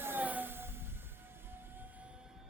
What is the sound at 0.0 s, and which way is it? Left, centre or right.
Music, centre.